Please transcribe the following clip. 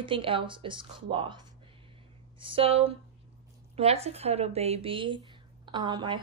Everything else is cloth. So that's a CuddleBaby. I